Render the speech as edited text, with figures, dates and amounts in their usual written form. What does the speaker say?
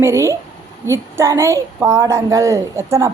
மாரி இத்தனை பாடங்கள், எத்தனை.